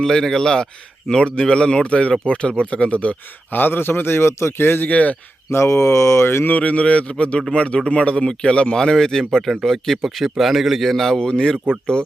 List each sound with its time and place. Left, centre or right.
0.0 s speech: centre; by 3.6 s left
3.6 s a man's voice: left
4.6 s a man's voice: left
4.9 s speech: left
5.5 s speech: left
6.5 s a man's voice: left